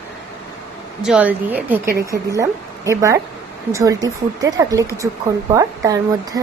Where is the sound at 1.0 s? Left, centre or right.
Centre.